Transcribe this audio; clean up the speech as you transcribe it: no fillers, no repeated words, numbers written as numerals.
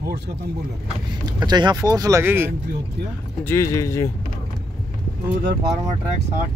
Force का तंबू लगा। अच्छा, यहाँ फोर्स लगेगी, एंट्री होती है। जी जी जी। तो उधर फार्मा ट्रैक 60।